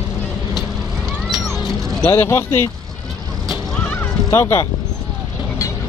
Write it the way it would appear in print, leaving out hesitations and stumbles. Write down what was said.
دا دې خوښ دی؟ تاو کا.